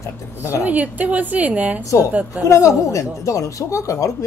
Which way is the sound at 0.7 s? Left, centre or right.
Right.